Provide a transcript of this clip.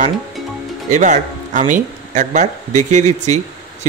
এবার আমি একবার দেখিয়ে দিচ্ছি।